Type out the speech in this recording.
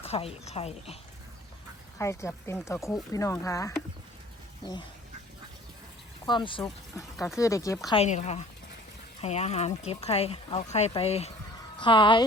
ไข่ ไข่ ไข่เกือบเต็มกระคุพี่น้องคะ นี่ ความสุขก็คือได้เก็บไข่นี่แหละค่ะ ให้อาหารเก็บไข่เอาไข่ไป ขาย